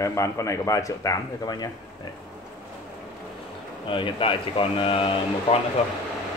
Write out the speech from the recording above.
Em bán con này có 3,8 triệu thôi các bác nhé. Đấy. Hiện tại chỉ còn một con nữa thôi.